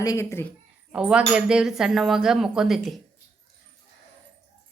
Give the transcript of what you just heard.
ಆಗೈತ್ರಿ. ಅವಾಗ ಎದ್ದೇವ್ರಿ, ಸಣ್ಣವಾಗ ಮಕ್ಕೊಂದೈತಿ.